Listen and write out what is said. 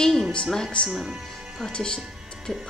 Teams maximum.